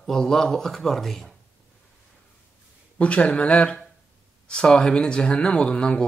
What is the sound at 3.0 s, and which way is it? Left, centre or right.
Speech, centre.